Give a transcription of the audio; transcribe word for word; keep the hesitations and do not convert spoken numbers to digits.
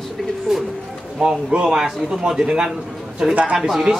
Sedikit pun. Monggo Mas, itu mau jenengan ceritakan di sini.